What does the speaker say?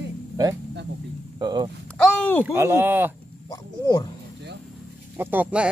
Eh? Heeh. Oh, alah. Bagur. Metotna.